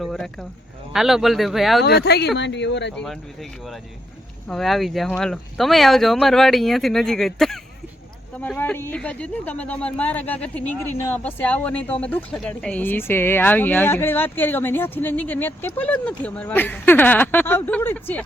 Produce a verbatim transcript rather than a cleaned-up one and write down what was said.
ઓરા ખાવા. હાલો બલદેવભાઈ, આવજો. હવે થઈ ગઈ માંડવી ઓરા જેવી. માંડવી થઈ ગઈ ઓરા જેવી. હવે આવી જાઉં. હાલો, તમે આવજો, અમાર વાડી અહીંયાથી નજીક જ થાય. તમારી વાડી ઈ બાજુ જ નહીં, તમે તો અમારે મારા ગાગરથી નીકળીને પછી આવો નહીં તો અમે દુઃખ લગાડી. ઈ છે, એ આવી આવી. અમે આગળ વાત કરી કે અમે ત્યાંથી ને નીકળી, ત્યાં કઈ પેલો જ નથી અમારી વાડીમાં, આવ ઢુકડું જ છે.